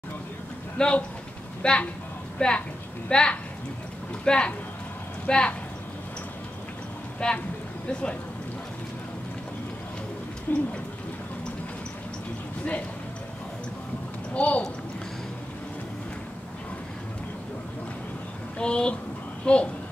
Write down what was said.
No. Back. Back. Back. Back. Back. Back. This way. Sit. Hold. Hold. Hold.